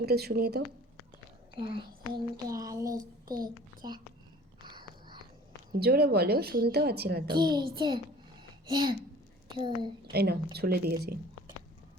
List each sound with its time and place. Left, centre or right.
0.0 s a woman's voice: right
1.5 s a woman's voice: right
2.1 s a sound: centre
5.8 s a woman's voice: right
7.3 s a woman's voice: centre
10.0 s a woman's voice: right